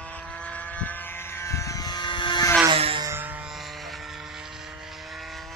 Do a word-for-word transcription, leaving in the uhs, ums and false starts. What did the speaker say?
(no speech)